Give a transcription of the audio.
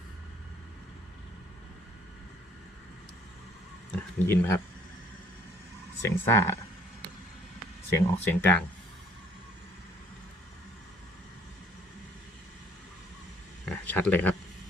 ได้ยินไหมครับ เสียงซ่า เสียงออกเสียงกลาง ชัดเลยครับ